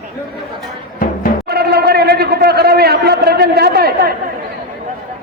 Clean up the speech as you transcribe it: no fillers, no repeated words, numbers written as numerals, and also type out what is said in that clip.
परत लवकर येण्याची कृपा करावी. आपला प्रेझेंट जात आहे.